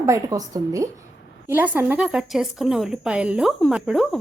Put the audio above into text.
బయటకు వస్తుంది. ఇలా సన్నగా కట్ చేసుకున్న ఉల్లిపాయల్లో ఇప్పుడు.